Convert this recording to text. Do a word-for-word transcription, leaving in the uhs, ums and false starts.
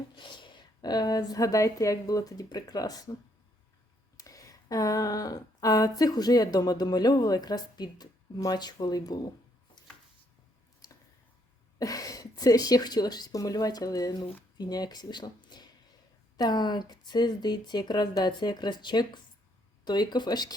Е, Згадайте, як було тоді прекрасно. Е, А цих уже я вдома домальовувала якраз під матч волейболу. Це ще хотіла щось помалювати, але, ну, фігня якась вийшла. Так, це, здається, якраз, да, це якраз чек з тої кафешки.